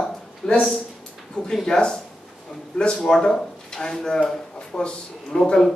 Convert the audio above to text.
Plus cooking gas, plus water, and of course local.